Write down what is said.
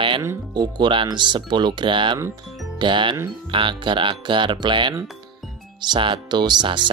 Ukuran 10 gram dan agar-agar plen 1 saset.